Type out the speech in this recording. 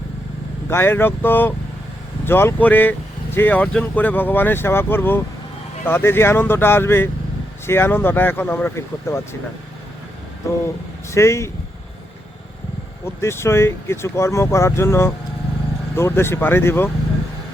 গায়ের রক্ত জল করে যে অর্জন করে ভগবানের সেবা করব, তাতে যে আনন্দটা আসবে সেই আনন্দটা এখন আমরা ফিল করতে পারছি না। তো সেই উদ্দেশ্যই কিছু কর্ম করার জন্য দূর দেশে পাড়ি দিব।